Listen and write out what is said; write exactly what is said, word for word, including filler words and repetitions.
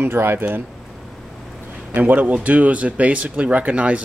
Drive in. And what it will do is it basically recognizes